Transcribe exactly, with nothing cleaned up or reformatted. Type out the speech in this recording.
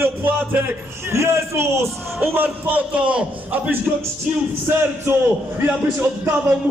Opłatek. Jezus umarł po to, abyś Go czcił w sercu i abyś oddawał Mu.